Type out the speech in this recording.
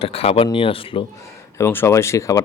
একটা খাবার নিয়ে আসলো এবং সবাই সেই খাবার।